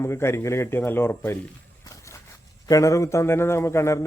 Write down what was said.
നമുക്ക് കരിങ്കൽ കെട്ടിയാൽ നല്ല ഉറപ്പായിരിക്കും. കിണർ കുത്താൻ തന്നെ നമ്മൾ കിണറിന്റെ